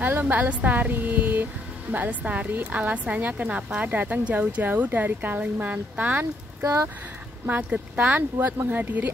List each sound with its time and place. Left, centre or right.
0.0 s speech: right
6.6 s speech: right
7.4 s speech: right
8.4 s speech: right